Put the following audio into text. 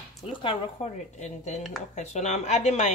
You can record it and then, okay, so now I'm adding my